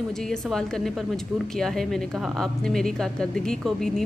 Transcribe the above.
मुझे ये सवाल करने पर मजबूर किया है। मैंने कहा, आपने मेरी कारकर्दगी को भी नहीं।